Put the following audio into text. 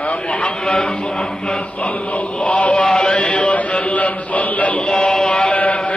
محمد صلى الله عليه وسلم، صلى الله على.